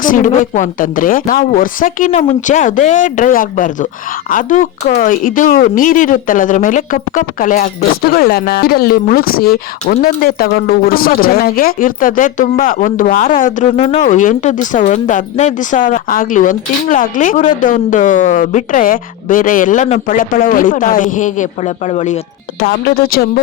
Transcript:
ಇಡಬೇಕು ಅಂತಂದ್ರೆ ನಾವು ಒರ್ಸಕ್ಕಿಂತ ಮುಂಚೆ ಅದೇ ಡ್ರೈ ಆಗ್ಬಾರ್ದು. ಅದು ಇದು ನೀರಿರುತ್ತಲ್ಲ, ಅದ್ರ ಮೇಲೆ ಕಪ್ ಕಪ್ ಕಲೆ ಆಗ್ಬೇಕು. ವಸ್ತುಗಳನ್ನ ನೀರಲ್ಲಿ ಮುಳುಗಿಸಿ ಒಂದೊಂದೇ ತಗೊಂಡು ಒರ್ಸೋದ್ರೆ ಚೆನ್ನಾಗೆ ಇರ್ತದೆ. ತುಂಬಾ ಒಂದ್ ವಾರ ಆದ್ರೂನು, 8 ದಿವಸ, ಒಂದ್ 15 ದಿವಸ ಆಗ್ಲಿ, ಒಂದ್ ತಿಂಗಳಾಗ್ಲಿ, ಪೂರದೊಂದು ಬಿಟ್ರೆ ಬೇರೆ ಎಲ್ಲಾನು ಪಳ ಪಳ ಹೊಳಿತಾ ಹೇಗೆ ಪಳ ಪಳ ಹೊಳಿಯುತ್ತೆ. ತಾಮ್ರದ ಚೆಂಬು.